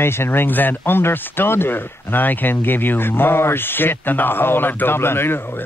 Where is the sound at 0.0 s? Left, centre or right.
Left.